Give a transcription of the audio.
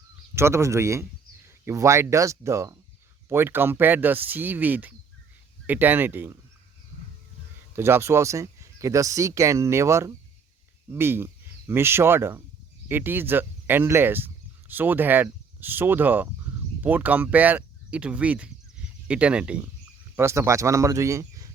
ચોથો પ્રશ્ન જોઈએ કે why does the poet compare the sea with eternity? તો જવાબ શું આવશે કે the sea can never be measured, it is endless, so the poet compare it with eternity. પ્રશ્ન પાંચમા નંબર જોઈએ.